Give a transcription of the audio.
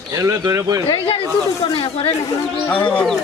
এই গাড়ি দুটো কোনে করে না।